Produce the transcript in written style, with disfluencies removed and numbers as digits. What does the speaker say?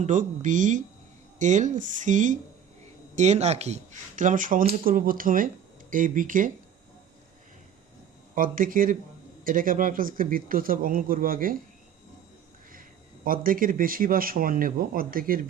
BLCN আঁকি। তাহলে আমরা সমাধান করবো প্রথমে এই বিকে অর্ধেকের, এটাকে আমরা একটা বৃত্তচাপ অঙ্কন করবো আগে, অর্ধেকের বেশি বা সমান নেব, অর্ধেকের।